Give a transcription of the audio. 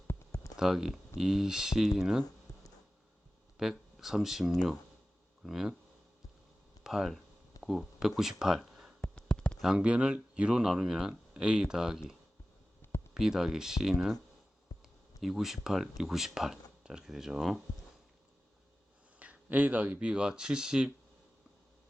더하기 2C는 136. 그러면 8, 9, 198. 양변을 2로 나누면 A 더하기 B 더하기 C는 298, 298. 자, 이렇게 되죠. A 더하기 B가 70.